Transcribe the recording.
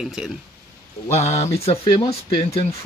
Painting? It's a famous painting.